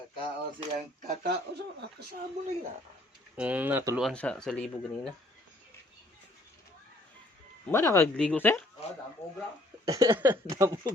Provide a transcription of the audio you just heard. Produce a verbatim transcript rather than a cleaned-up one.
Kakao siyang kakao sa kasamo na gina. Mm, natuluan sa sa libo ganina. Mana kagligo, sir? Oh, damog ra. Damo.